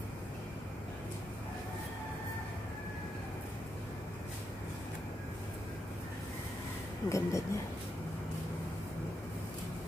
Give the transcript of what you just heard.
Ang ganda niya.